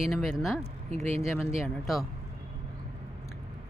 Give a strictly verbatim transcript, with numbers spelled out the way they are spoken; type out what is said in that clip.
ഗ്രീനും വരുന്ന ഈ ഗ്രീൻ ജമന്തിയാണ് കേട്ടോ.